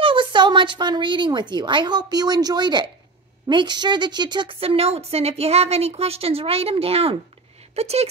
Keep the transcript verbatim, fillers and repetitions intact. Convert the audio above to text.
That was so much fun reading with you. I hope you enjoyed it. Make sure that you took some notes, and if you have any questions, write them down. But take